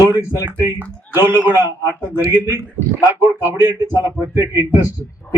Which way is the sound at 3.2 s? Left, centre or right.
Right.